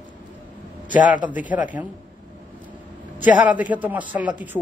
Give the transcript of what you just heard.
চেহারাটা দেখে রাখেন, চেহারা দেখে তো মাশাআল্লাহ কিছু।